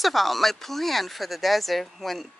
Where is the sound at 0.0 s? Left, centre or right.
Centre.